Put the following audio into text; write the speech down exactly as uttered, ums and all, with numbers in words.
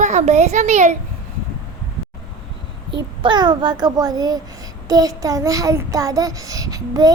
அபய சமையல். இப்போ நம்ம பார்க்க போகிறது டேஸ்டான ஹெல்த்தான.